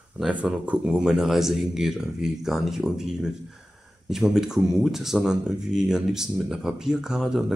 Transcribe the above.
Und einfach nur gucken, wo meine Reise hingeht. Irgendwie gar nicht irgendwie mit, nicht mal mit Komoot, sondern irgendwie am liebsten mit einer Papierkarte und